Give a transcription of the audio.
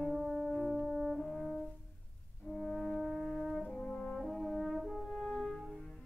(no speech)